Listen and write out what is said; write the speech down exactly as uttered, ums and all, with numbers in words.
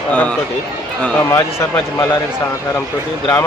సహకారంతో, మా మాజీ సర్పంచ్ మల్లారెడ్డి సహకారంతో గ్రామ.